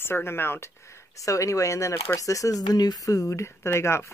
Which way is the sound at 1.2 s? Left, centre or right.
Left.